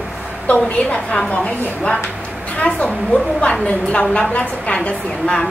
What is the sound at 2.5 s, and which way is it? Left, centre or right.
A woman's voice, left.